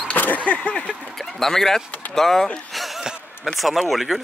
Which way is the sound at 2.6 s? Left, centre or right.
Centre.